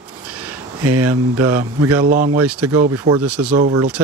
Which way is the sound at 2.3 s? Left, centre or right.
Right.